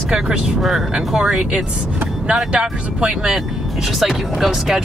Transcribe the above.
Christopher, and Corey. It's not a doctor's appointment. It's just like you can go schedule.